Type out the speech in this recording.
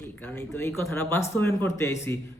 এই কারণেই তো এই কথাটা বাস্তবায়ন করতে আইছি।